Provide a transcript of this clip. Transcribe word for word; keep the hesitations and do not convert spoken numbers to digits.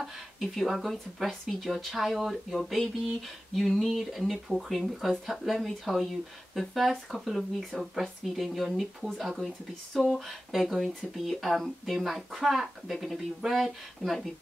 If you are going to breastfeed your child, your baby, you need a nipple cream, because let me tell you, the first couple of weeks of breastfeeding, your nipples are going to be sore. They're going to be, um, they might crack, they're going to be red, they might be